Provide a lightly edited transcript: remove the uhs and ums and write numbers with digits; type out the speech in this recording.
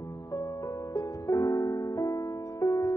(no speech)